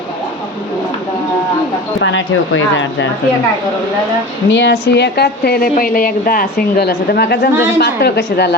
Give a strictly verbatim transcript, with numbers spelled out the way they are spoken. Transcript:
पाना ठेव पहिले जाड जाड करून. ते काय करू लागला? मी अशी एकाच ठेवले पहिले एकदा सिंगल असं तर माका जमलं, पातळ कसे झाला.